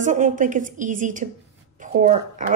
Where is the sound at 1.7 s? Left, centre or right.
Right.